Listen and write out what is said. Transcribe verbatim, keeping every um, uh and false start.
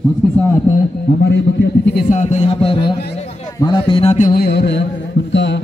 उसके साथ हमारे मुख्य अतिथि के साथ यहाँ पर माला पहनाते हुए और उनका।